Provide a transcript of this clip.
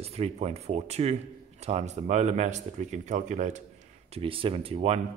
Is 3.42 times the molar mass that we can calculate to be 71.